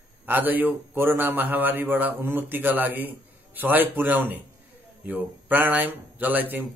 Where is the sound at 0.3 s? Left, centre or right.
Right.